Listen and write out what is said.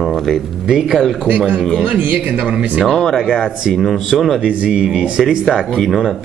Le decalcomanie. Decalcomanie che andavano messe No, ragazzi, non sono adesivi. Se li stacchi non